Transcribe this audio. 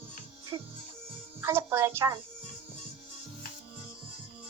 Ale poleciałem.